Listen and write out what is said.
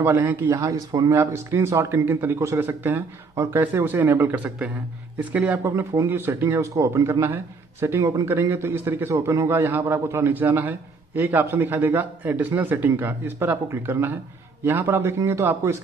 वाले हैं कि यहाँ इस फ़ोन में आप स्क्रीनशॉट किन किन तरीकों से ले सकते हैं और कैसे उसे एनेबल कर सकते हैं। इसके लिए आपको अपने फ़ोन की जो सेटिंग है उसको ओपन करना है। सेटिंग ओपन करेंगे तो इस तरीके से ओपन होगा। यहाँ पर आपको थोड़ा नीचे जाना है, एक ऑप्शन दिखाई देगा एडिशनल सेटिंग का, इस पर आपको क्लिक करना है। यहाँ पर आप देखेंगे तो आपको।